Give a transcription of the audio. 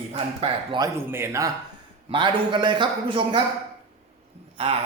4,800 ลูเมนนะ มาดูกันเลยครับคุณผู้ชมครับ